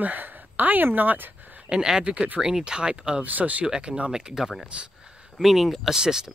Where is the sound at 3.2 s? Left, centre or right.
Right.